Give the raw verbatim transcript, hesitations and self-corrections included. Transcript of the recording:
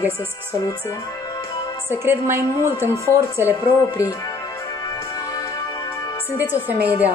Găsesc soluție, să cred mai mult în forțele proprii. Sunteți o femeie de